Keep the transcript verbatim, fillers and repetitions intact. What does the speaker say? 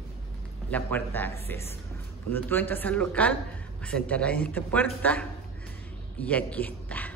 La puerta de acceso. Cuando tú entras al local, vas a entrar en esta puerta y aquí está.